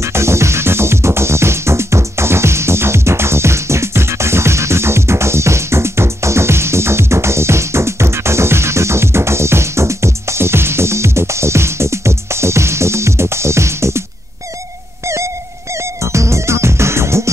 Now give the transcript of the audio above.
(no speech)